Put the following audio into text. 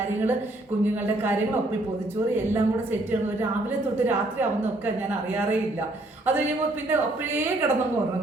കാര്യങ്ങൾ, കുഞ്ഞുങ്ങളുടെ കാര്യങ്ങൾ, ഒപ്പം പൊതിച്ചോറ് എല്ലാം കൂടെ സെറ്റ് ചെയ്യണം. രാവിലെ തൊട്ട് രാത്രി ആവുന്നതൊക്കെ ഞാൻ അറിയാറേ ഇല്ല. അത് കഴിയുമ്പോൾ പിന്നെ അപ്പോഴേ കിടന്നങ്ങ് ഉറങ്ങും.